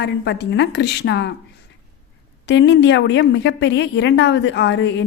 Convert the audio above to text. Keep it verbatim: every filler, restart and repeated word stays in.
ஆறுன்னு பார்த்தீங்கன்னா கிருஷ்ணா. தென்னிந்தியாவுடைய மிகப்பெரிய இரண்டாவது ஆறு.